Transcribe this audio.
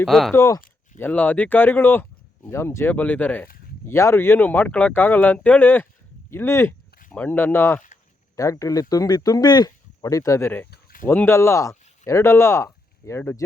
ಗೊತ್ತು, ಎಲ್ಲ ಅಧಿಕಾರಿಗಳು ನಮ್ಮ ಜೇಬಲ್ಲಿದ್ದಾರೆ, ಯಾರು ಏನು ಮಾಡ್ಕೊಳಕ್ಕಾಗಲ್ಲ ಅಂತೇಳಿ ಇಲ್ಲಿ ಮಣ್ಣನ್ನು ಟ್ಯಾಕ್ಟ್ರಿಲಿ ತುಂಬಿ ತುಂಬಿ ಹೊಡಿತಾ ಇದ್ದಾರೆ. ಒಂದಲ್ಲ, ಎರಡಲ್ಲ, ಎರಡು.